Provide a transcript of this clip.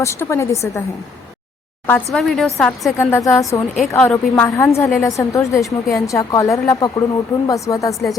स्पष्टपणे दिसत आहे. पाचवा व्हिडिओ 7 सेकंदाचा असून एक आरोपी मारहाण झालेल्या संतोष देशमुख यांच्या कॉलरला पकडून उठून बसवत असल्याचे.